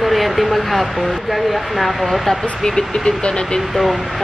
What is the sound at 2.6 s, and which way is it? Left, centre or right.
Speech, centre.